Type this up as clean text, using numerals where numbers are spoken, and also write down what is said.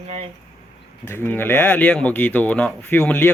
ไง ถึงแล้วเลี้ยงบ่กี่ตัวเนาะฟิวมันเลี้ยง